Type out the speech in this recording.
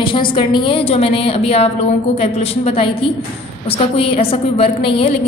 करनी है। जो मैंने अभी आप लोगों को कैलकुलेशन बताई थी उसका कोई ऐसा कोई वर्क नहीं है, लेकिन।